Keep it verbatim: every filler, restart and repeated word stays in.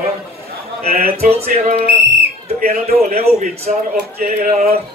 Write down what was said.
Eh, trots era, era dåliga ordvitsar och era.